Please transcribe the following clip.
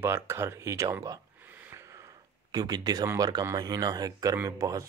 बार घर ही जाऊंगा, क्योंकि दिसंबर का महीना है, गर्मी बहुत।